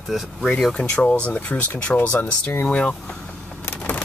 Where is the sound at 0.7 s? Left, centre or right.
Centre.